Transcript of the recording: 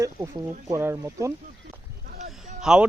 উপভোগ করার মতন। হাওর।